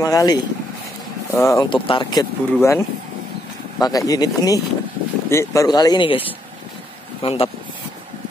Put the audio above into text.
Kali untuk target buruan pakai unit ini baru kali ini guys. Mantap.